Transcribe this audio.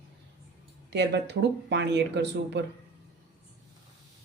ત્યારબાદ થોડુંક પાણી એડ કરશું ઉપર.